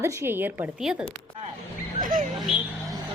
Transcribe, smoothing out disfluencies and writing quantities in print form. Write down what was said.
அதிர்ச்சியை ஏற்படுத்தியது.